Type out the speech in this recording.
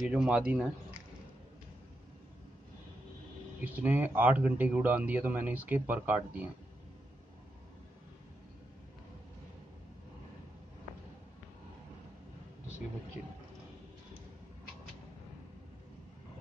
ये जो मादिन है इसने 8 घंटे की उड़ान दी है, तो मैंने इसके पर काट दिए हैं। इसके बच्चे।